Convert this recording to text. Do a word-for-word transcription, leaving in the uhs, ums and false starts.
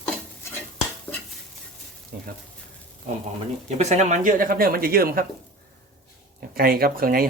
นี่ครับ หอมหอมมันนี่อย่าไปใส่น้ำมันเยอะนะครับเนี่ยมันจะเยิ้มครับ ไก่กับเครื่องใน